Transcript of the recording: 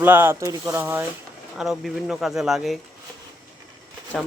তৈরি করা হয়, আরও বিভিন্ন কাজে লাগে।